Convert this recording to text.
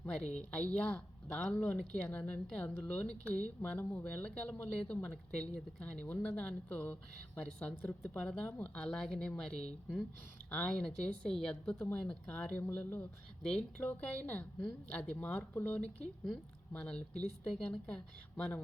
మరి అయ్యా దానిలోనికి అనంటే అందులోనికి మనము వెళ్ళగలమో లేదో మనకు తెలియదు. కానీ ఉన్నదానితో మరి సంతృప్తి పడదాము. అలాగనే మరి ఆయన చేసే ఈ అద్భుతమైన కార్యములలో దేంట్లోకైనా అది మార్పులోనికి మనల్ని పిలిస్తే గనక మనం.